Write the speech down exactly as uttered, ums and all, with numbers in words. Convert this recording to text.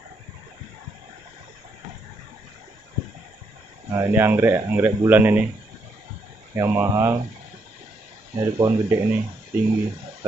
Nah, ini anggrek, anggrek bulan ini yang mahal. Ini ada pohon gede ini, tinggi.